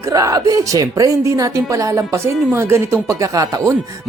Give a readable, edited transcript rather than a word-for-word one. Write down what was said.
Grabe! Siyempre, hindi natin palalampasin yung mga ganitong pagkakataon.